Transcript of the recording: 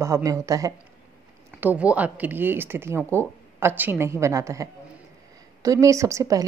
भाव में होता है तो वो आपके लिए स्थितियों को अच्छी नहीं बनाता है। तो इनमें सबसे पहले